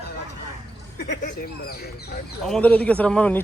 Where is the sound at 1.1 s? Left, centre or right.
Left.